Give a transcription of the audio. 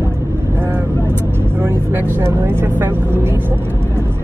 Ronnie Flex en hoe heet zij? Famke Louise.